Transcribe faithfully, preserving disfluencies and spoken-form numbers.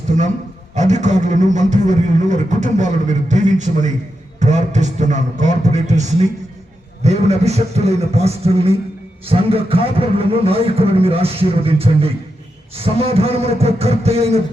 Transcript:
ప్రార్థిస్తున్నాం. అధికారులను, మంత్రివర్యులను, వారి కుటుంబాలను మీరు దీవించమని ప్రార్థిస్తున్నాను. కార్పొరేటర్స్ ని, దేవుని అభిషక్తులైన పాస్టర్ని, సంఘ కాపరులను, నాయకులను మీరు ఆశీర్వదించండి. సమాధానమునకు కర్త అయిన.